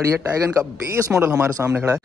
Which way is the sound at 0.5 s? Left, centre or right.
Right.